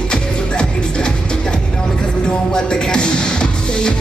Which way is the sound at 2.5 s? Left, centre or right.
Left.